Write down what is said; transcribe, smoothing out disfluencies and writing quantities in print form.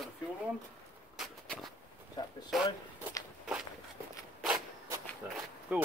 Put the fuel on. Tap this side. So, fuel.